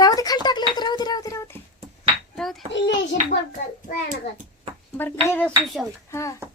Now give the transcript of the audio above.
राहू दे, खाली टाकलं होतं. राहू दे, राहू दे, राहू दे, राहू दे. बरं. सुशंक. हा.